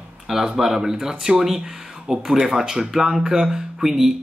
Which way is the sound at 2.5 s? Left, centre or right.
Centre.